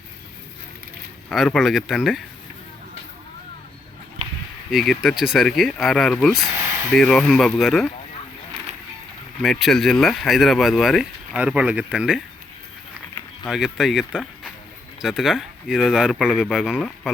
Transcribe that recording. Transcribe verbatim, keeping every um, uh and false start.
ఆరు పళ్ళ గిత్త అండి. ఈ గిత్త వచ్చేసరికి RR bulls D Rohan బాబు గారు, మేడ్చల్ జిల్లా, హైదరాబాద్ వారి ఆరుపళ్ళ గిత్త అండి. ఆ గిత్త ఈ గిత్త జతగా ఈరోజు ఆరుపళ్ళ విభాగంలో.